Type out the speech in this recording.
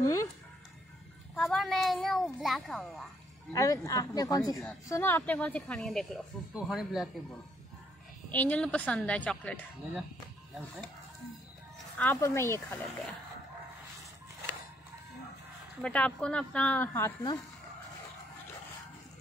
पापा मैं ना वो ब्लैक खाऊंगा। अरे आपने कौन सी, सुनो आपने कौन सी खानी है देख लो। तो खानी ब्लैक के बोल। एंजल को पसंद है चॉकलेट। ले जा, ले उसे। आप और मैं ये खा लेते हैं, बट आपको ना अपना हाथ ना।